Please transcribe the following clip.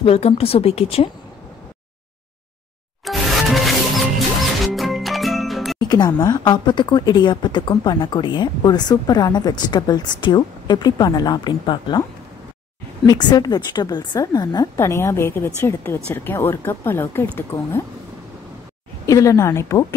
Welcome to Subi Kitchen. இன்னைக்கு நாம ஆப்பத்துக்கும் இடியாப்பத்துக்கும் பண்ணக்கூடிய ஒரு சூப்பரான வெஜிடபிள் ஸ்டியூ எப்படி பண்ணலாம் அப்படின்னு பார்க்கலாம். மிக்சட் வெஜிடபிள்ஸை நான் தனியாக வேக வச்சு எடுத்து வச்சுருக்கேன். ஒரு கப் அளவுக்கு எடுத்துக்கோங்க. இதில் நான் இப்போது